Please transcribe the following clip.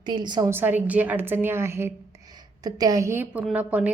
संसारिक जे अडचणी आहेत तर त्याही पूर्णपणे.